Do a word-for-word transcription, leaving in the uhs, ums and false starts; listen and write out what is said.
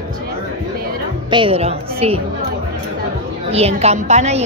Pedro. Pedro, sí. Y en Campana y